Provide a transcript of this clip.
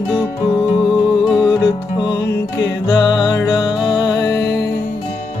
দুপুর থমকে দাঁড়ায়।